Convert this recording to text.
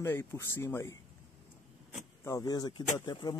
Aí por cima aí. Talvez aqui dá até para